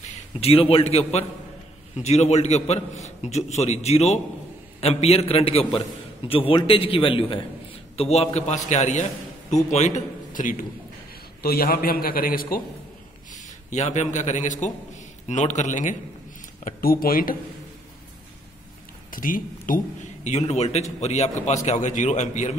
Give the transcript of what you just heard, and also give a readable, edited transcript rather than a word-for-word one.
0 volt के ऊपर जो, sorry 0 ampere current के ऊपर जो वोल्टेज की वैल्यू है तो वो आपके पास क्या आ रही है 2.32। तो यहां पे हम क्या करेंगे इसको, यहाँ पे हम क्या करेंगे इसको नोट कर लेंगे 2.32 यूनिट वोल्टेज, और ये आपके पास क्या हो गया 0 एम्पियर।